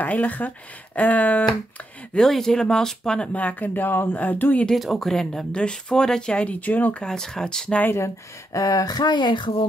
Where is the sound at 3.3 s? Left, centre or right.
Left.